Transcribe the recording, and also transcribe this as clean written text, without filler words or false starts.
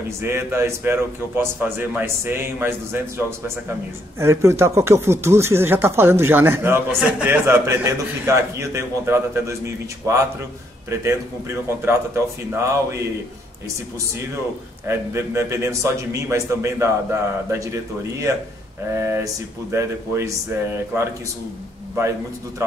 Camiseta, espero que eu possa fazer mais 100, mais 200 jogos com essa camisa. Eu ia perguntar qual que é o futuro, você já está falando já, né? Não, com certeza, pretendo ficar aqui, eu tenho um contrato até 2024, pretendo cumprir meu contrato até o final e se possível, dependendo só de mim, mas também da diretoria, se puder depois, é claro que isso vai muito do trabalho.